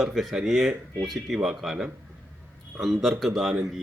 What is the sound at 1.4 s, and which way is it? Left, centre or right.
A man's voice, centre.